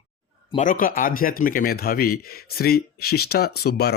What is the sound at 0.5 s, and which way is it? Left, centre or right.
Speech, left.